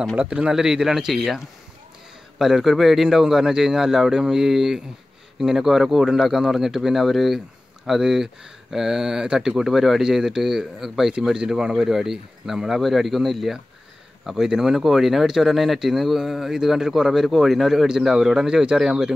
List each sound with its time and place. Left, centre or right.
0.3 s a man's voice: right
2.3 s speech: centre
7.1 s speech: centre
7.3 s a sound: centre
8.0 s speech: centre
10.0 s speech: centre
11.3 s speech: right